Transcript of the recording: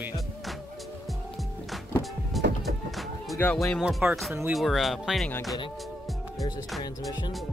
We got way more parts than we were planning on getting. There's his transmission.